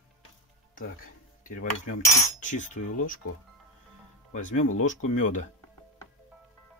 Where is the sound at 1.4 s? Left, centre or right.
Left.